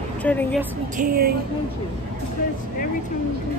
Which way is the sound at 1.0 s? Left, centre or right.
Right.